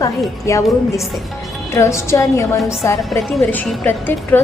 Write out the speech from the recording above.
आहेत यावरून दिसते. ट्रस्टच्या नियमानुसार प्रतिवर्षी प्रत्येक ट्रस्ट.